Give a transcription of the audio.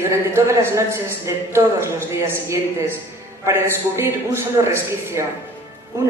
Durante todas las noches de todos los días siguientes, para descubrir un solo resquicio, un